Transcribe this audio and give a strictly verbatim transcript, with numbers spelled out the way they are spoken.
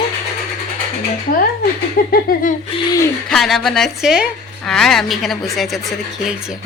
দেখো খানা বানাচ্ছে, আর আমি এখানে বসে আছি, ওদের সাথে খেলছি।